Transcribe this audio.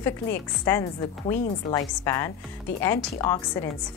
Significantly extends the queen's lifespan. The antioxidants.